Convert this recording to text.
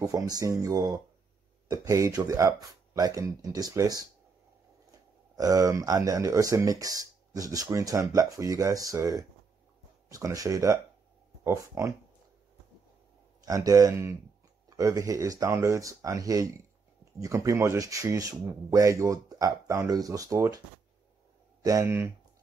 From seeing the page of the app like in this place. And it also makes the screen turn black for you guys. So I'm just going to show you that off on. And then over here is downloads, and here you can pretty much just choose where your app downloads are stored. Then